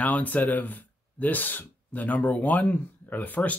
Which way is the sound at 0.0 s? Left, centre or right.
Left.